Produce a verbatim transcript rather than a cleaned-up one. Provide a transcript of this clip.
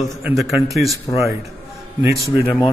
And the country's pride needs to be demonstrated.